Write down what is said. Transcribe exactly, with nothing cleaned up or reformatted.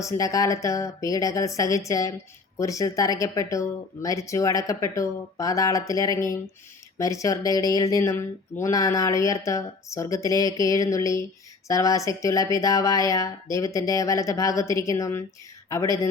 കാലത്ത് പീഡകൾ സഹിച്ച് കുരിശിൽ തറയ്ക്കപ്പെട്ടു, മരിച്ചു, അടക്കപ്പെട്ടു, പാതാളത്തിലിറങ്ങി, മരിച്ചവരുടെ ഇടയിൽ നിന്നും മൂന്നാം നാൾ ഉയിർത്ത് സ്വർഗത്തിലേക്ക് എഴുന്നള്ളി സർവശക്തിയുള്ള പിതാവായ ദൈവത്തിന്റെ വലത്ത് ഭാഗത്തിരിക്കുന്നു. അവിടെ.